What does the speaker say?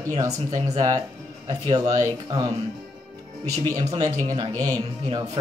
You know, some things that I feel like we should be implementing in our game, you know,